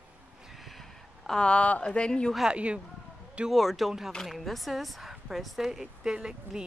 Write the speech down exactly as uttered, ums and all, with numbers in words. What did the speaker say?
Uh, then you have you do or don't have a name. This is Presse de l'Église.